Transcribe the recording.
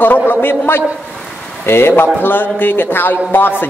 គោរពរបៀបម៉េច? អេបើភ្លើងគេថាឲ្យបត់។